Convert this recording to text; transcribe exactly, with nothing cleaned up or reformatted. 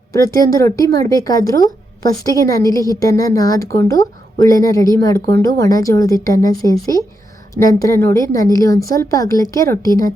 ಪ್ರತಿಯೊಂದು ರೊಟ್ಟಿ ಮಾಡಬೇಕಾದ್ರೂ ಫಸ್ಟಿಗೆ ನಾನಿಲ್ಲಿ ಹಿಟ್ಟನ್ನು ನಾದ್ಕೊಂಡು ಉಳ್ಳೆನ ರೆಡಿ ಮಾಡಿಕೊಂಡು ಒಣ ಜೋಳದ ಹಿಟ್ಟನ್ನು ಸೇರಿಸಿ ನಂತರ ನೋಡಿ ನಾನಿಲ್ಲಿ ಒಂದು ಸ್ವಲ್ಪ ಅಗಲಕ್ಕೆ ರೊಟ್ಟಿನ.